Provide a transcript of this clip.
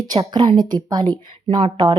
చక్రాన్ని తిప్పాలి. నా.